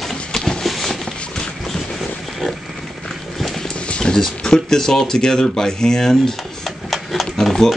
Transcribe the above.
I just put this all together by hand out of what